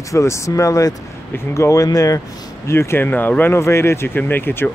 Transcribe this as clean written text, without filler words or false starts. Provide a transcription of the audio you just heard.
Feel it, smell it. You can go in there. You can renovate it. You can make it your